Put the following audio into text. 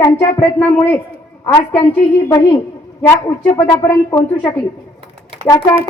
त्यांच्या प्रयत्नामुळेच आज त्यांची ही बहीण या उच्च पदापर्यंत पोहोचू शकली. याचा.